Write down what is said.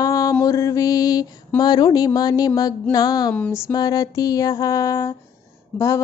मुर्वी मरुणिमनिमग्नां स्मरति यः।